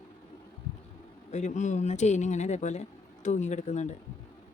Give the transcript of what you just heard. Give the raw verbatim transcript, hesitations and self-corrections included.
ഒരു മൂന്ന് ചെയിൻ ഇങ്ങനെ ഇതേപോലെ തൂങ്ങി കിടക്കുന്നുണ്ട്.